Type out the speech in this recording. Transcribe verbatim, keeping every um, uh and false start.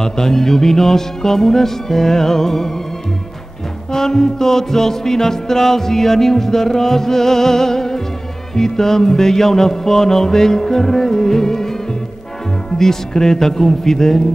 Tan lluminós com un estel. En tots els finestrals hi ha nius de roses i també hi ha una font al vell carrer, discreta confident.